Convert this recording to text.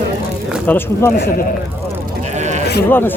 Kardeş, kuzular ne dedi? Kuzular ne?